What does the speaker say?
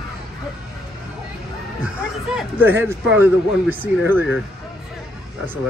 Where's his head? The head is probably the one we seen earlier. That's hilarious.